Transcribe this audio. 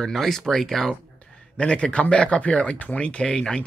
A nice breakout. Then it could come back up here at like 20K,